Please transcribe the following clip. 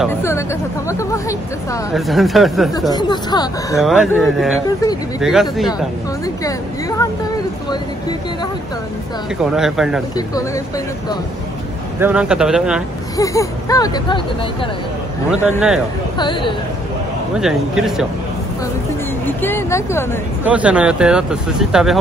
そう、なんかさ、たまたま入ってさ、そうそうそうそう。のさ、いやマジでね、でかすぎてびっくりしちゃった。でかすぎたね。もうなんか夕飯食べるつもりで休憩で入ったのにさ、結構お腹いっぱいになるっていう。結構お腹いっぱいになった。でもなんか食べたくない？食べて食べてないからよ。物足りないよ。食べる？もんじゃんいけるっしょ。まあ別にいけなくはない。当初の予定だと寿司食べ